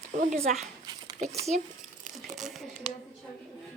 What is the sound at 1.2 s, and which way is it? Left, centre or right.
Speech, right.